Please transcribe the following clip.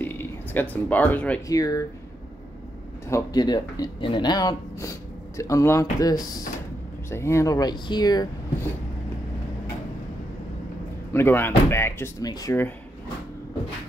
It's got some bars right here to help get it in and out. To unlock this, there's a handle right here. I'm gonna go around the back just to make sure.